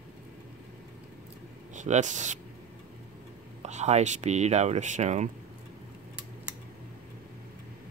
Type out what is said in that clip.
So that's high speed, I would assume.